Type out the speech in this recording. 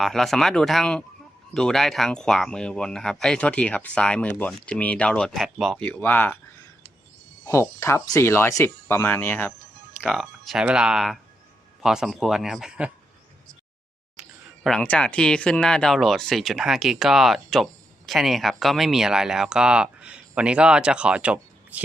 เราสามารถดูได้ทางขวามือบนนะครับ เอ้ยโทษทีครับ ซ้ายมือบน จะมีดาวน์โหลด patch บอกอยู่ว่า6/410 ประมาณนี้ครับ ก็ใช้เวลา พอสมควรครับ หลังจากที่ขึ้นหน้าดาวน์โหลด 4.5 กิกก็จบแค่นี้ครับ ก็ไม่มีอะไรแล้วก็วันนี้ก็จะขอจบ